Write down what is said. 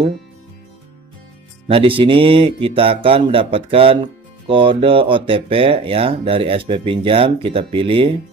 Nah, di sini kita akan mendapatkan kode OTP ya dari SP Pinjam, kita pilih.